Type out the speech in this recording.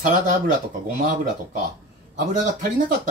サラダ油とかごま油とか油が足りなかった。